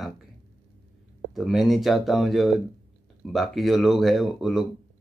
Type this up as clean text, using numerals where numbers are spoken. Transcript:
के। तो मैं नहीं चाहता हूँ जो बाकी जो लोग हैं वो लोग।